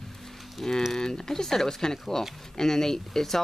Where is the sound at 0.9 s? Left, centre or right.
Left.